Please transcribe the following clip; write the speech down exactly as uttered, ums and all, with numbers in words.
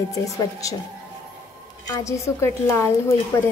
स्वच्छ. माझी सुकट लाल होईपर्यंत.